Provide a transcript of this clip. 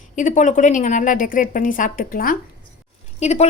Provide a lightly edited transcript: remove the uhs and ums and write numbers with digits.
இது போல் கூட நீங்கள் நல்லா டெக்கரேட் பண்ணி சாப்பிட்டுக்கலாம். இது போல்.